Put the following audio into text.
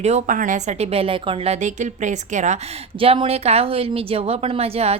video पाहण्यासाठी bell आयकॉनला देखील प्रेस करा, ज्यामुळे काय होईल, मी जेव्हा पण माझ्या